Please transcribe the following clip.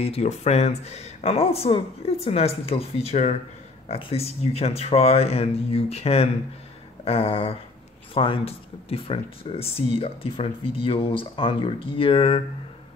To your friends. And also it's a nice little feature. At least you can try and you can find different, see different videos on your gear.